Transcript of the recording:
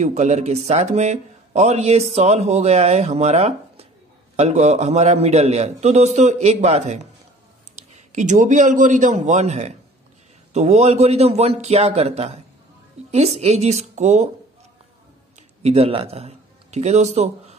Colour के साथ में, और ये सॉल्व हो गया है हमारा मिडल लेयर। तो दोस्तों एक बात है कि जो भी एल्गोरिदम 1 है तो वो एल्गोरिदम 1 क्या करता है, इस एजिस को इधर लाता है, ठीक है दोस्तों।